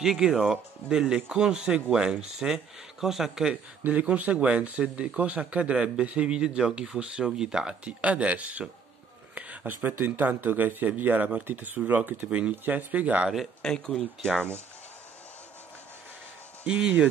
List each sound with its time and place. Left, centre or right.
0.0 s speech: centre
3.8 s speech: right
13.6 s speech: centre
16.6 s speech: centre